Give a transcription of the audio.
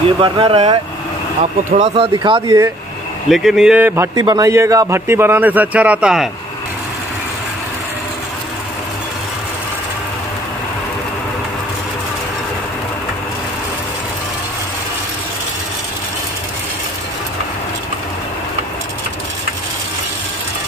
ये बर्नर है, आपको थोड़ा सा दिखा दिए, लेकिन ये भट्टी बनाइएगा, भट्टी बनाने से अच्छा रहता है।